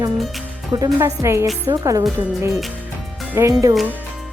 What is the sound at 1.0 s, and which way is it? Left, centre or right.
Speech, right.